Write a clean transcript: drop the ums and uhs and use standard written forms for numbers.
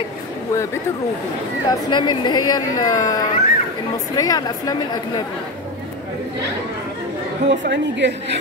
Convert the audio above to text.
وبيت الروبي. دي الأفلام اللي هي المصرية على الأفلام الأجنبي. هو في انهي جهة؟